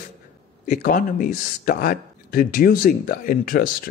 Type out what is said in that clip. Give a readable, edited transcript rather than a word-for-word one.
Economies start reducing the interest